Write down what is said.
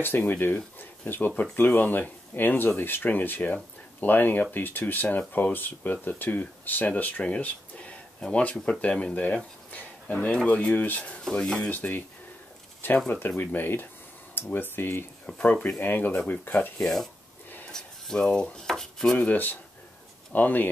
Next thing we do is we'll put glue on the ends of the stringers here, lining up these two center posts with the two center stringers. And once we put them in there, and then we'll use the template that we'd made with the appropriate angle that we've cut here. We'll glue this on the